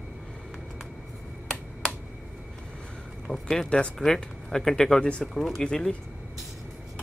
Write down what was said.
Okay, that's great. I can take out this screw easily.